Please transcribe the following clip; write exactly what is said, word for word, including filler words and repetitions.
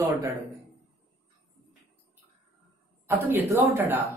ఉంటాడు. అతను ఎత్తుగా ఉంటాడా?